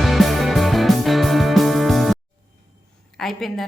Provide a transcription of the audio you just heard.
అయిపోయిందా?